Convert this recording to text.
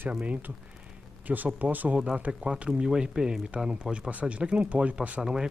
Que eu só posso rodar até 4.000 RPM, tá? Não pode passar disso. Não é que não pode passar, não é.